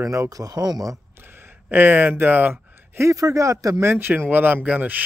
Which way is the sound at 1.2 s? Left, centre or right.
Right.